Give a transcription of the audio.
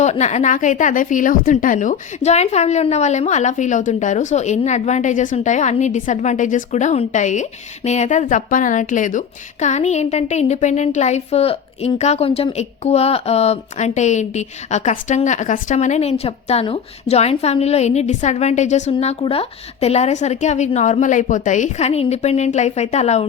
నాకైతే అదే feel అవుతుంటాను. Joint family ఉన్న వాళ్ళేమో అలా ఫీల్ అవుతుంటారు. సో ఎన్ని అడ్వాంటేజెస్ ఉంటాయో అన్ని డిసడ్వాంటేజెస్ కూడా ఉంటాయి. నేనైతే అది తప్పని అనట్లేదు. కానీ ఏంటంటే ఇండిపెండెంట్ లైఫ్ ఇంకా కొంచెం ఎక్కువ అంటే ఏంటి కష్టమనే నేను చెప్తాను. జాయింట్ ఫ్యామిలీలో ఎన్ని డిసడ్వాంటేజెస్ ఉన్నా కూడా తెల్లారేసరికి అవి నార్మల్ అయిపోతాయి. కానీ ఇండిపెండెంట్ లైఫ్ అయితే అలా.